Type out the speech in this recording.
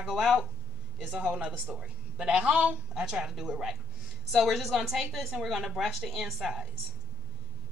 Go out, it's a whole nother story. But at home, I try to do it right. So we're just going to take this and we're going to brush the insides.